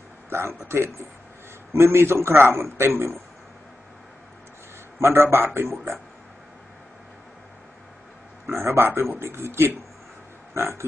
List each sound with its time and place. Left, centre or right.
0.3 s a man's voice: right
5.0 s a man's voice: right
8.5 s a man's voice: right
10.5 s a sound: right